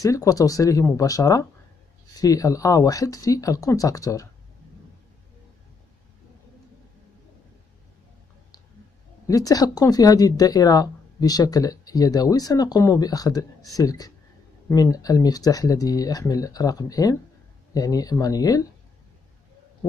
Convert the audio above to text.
السلك وتوصيله مباشرة في ال A1 في ال contacteur. للتحكم في هذه الدائرة بشكل يدوي سنقوم بأخذ سلك من المفتاح الذي يحمل رقم M يعني manuel.